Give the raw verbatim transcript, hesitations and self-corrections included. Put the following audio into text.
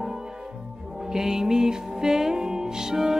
Quem me fez chorar.